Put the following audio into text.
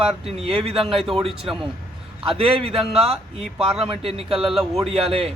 పార్టీని ఏ విధంగా అయితే ఓడించినామో అదే విధంగా ఈ పార్లమెంట్ ఎన్నికలలో ఓడియాలే.